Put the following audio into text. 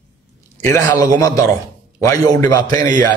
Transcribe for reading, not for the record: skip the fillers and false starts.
Idaha laguma daro, waayo uu dhibaataynayaa.